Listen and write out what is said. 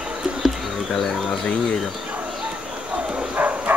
Aí, galera, lá vem ele, ó.